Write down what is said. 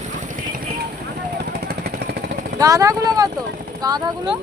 গাধাগুলো কত? গাধাগুলো?